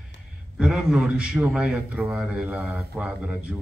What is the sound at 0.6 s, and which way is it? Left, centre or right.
A man's voice, centre.